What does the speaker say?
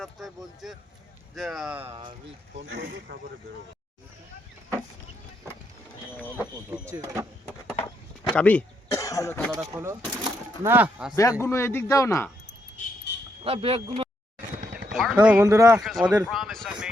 বলছে যে আমি ফোন করবো, তারপরে বেরোবো। চাবি। খোলো, তালাটা খোলো। না, ব্যাগগুলো এদিক দাও না, না ব্যাগগুলো। হ্যাঁ বন্ধুরা, আমাদের।